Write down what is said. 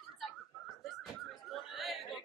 Listening to his corner. There you go.